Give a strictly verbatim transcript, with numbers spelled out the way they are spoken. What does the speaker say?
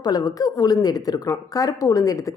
அளவுக்கு உளுந்து எடுத்துருக்குறோம். கருப்பு உளுந்து எடுத்து.